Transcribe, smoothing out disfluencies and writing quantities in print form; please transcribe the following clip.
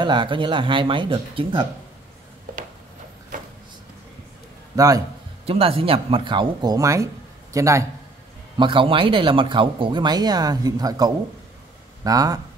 Là có nghĩa là hai máy được chứng thực. Rồi, chúng ta sẽ nhập mật khẩu của máy trên đây. Mật khẩu máy đây là mật khẩu của cái máy điện thoại cũ. Đó.